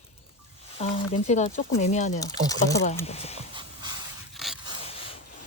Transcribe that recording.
아, 냄새가 조금 애매하네요. 그래요? 맡아봐요, 한번.